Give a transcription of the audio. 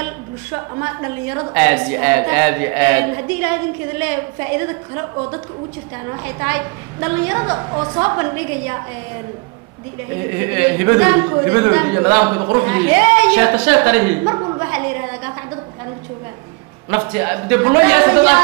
Bulsho ama dhalinyarada oo Aad iyo aad, aad iyo aad. Haddii Ilaahay idinkeeda leeyahay, faa'iidada kale oo dadka ugu jirtaana waxay tahay dhalinyarada oo soo bandhigaya haddii Ilaahay idinkeeda leeyahay, hibadoodii iyo nidaamkooda, quruxdii, sheeta sheetarihii. Mar walba waxaa la yidhahdaa Gaalkacyo dad qurxoon ma joogaan. Nafti dee bulo iyo dad.